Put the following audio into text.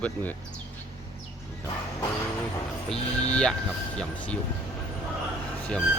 บิดมื้อ นี่ครับ โอ้ เปียะครับ เชื่อมซีล เชื่อม